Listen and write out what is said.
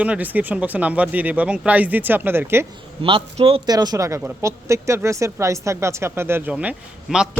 জন্য ডিসক্রিপশন বক্সে নাম্বার দিয়ে দিব এবং প্রাইস দিচ্ছে আপনাদেরকে মাত্র 1300 টাকা করে। প্রত্যেকটা ড্রেসের প্রাইস থাকবে আজকে আপনাদের জন্য মাত্র।